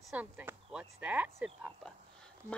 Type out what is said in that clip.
Something. What's that? Said Papa.